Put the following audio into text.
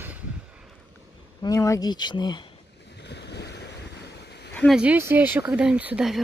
Нелогичные. Надеюсь, я еще когда-нибудь сюда вернусь.